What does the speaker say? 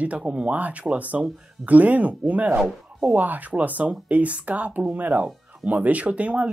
Dita como uma articulação gleno-humeral ou articulação escápulo-humeral. Uma vez que eu tenho uma